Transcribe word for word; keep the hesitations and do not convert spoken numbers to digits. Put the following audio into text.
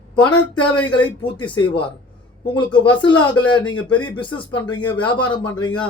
பண தேவைகளை பூர்த்தி செய்வார். உங்களுக்கு வசூலாகலை, நீங்கள் பெரிய பிஸ்னஸ் பண்ணுறீங்க, வியாபாரம் பண்ணுறீங்க.